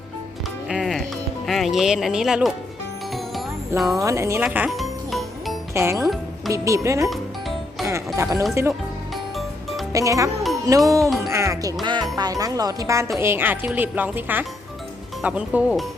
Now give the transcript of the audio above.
เย็น อันนี้ล่ะลูก ร้อน อันนี้ล่ะคะ แข็ง บีบบีบด้วยนะ จับอันนู้นสิลูก เป็นไงครับ นุ่ม เก่งมาก ไปนั่งรอที่บ้านตัวเอง ทิวลิปลองสิคะ ตอบคุณครู